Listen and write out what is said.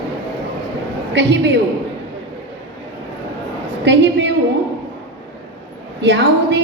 ಕಹಿಬೇವು. ಕಹಿಬೇವು ಯಾವುದೇ.